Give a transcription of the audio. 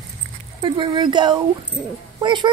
Where'd Ruru go? Where's Ruru?